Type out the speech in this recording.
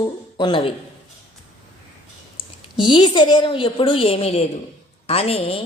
ఉన్నవి. ఈ శరీరం ఎప్పుడూ ఏమీ లేదు అని.